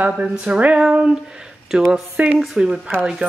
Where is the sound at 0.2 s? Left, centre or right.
Centre.